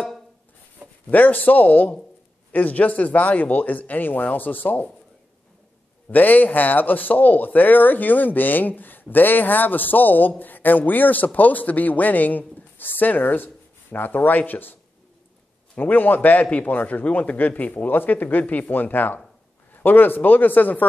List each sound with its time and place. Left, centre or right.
1.0 s speech: left
6.1 s speech: left
15.8 s speech: left